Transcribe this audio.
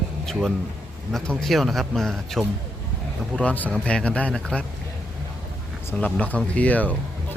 ชวนนักท่องเที่ยวนะครับ มาชม น้ำพุร้อนสันกำแพงกันได้นะครับ สำหรับนักท่องเที่ยว